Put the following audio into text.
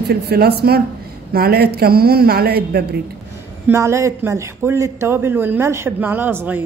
فلفل اسمر، معلقه كمون، معلقه بابريكا، معلقه ملح. كل التوابل والملح بمعلقه صغيرة.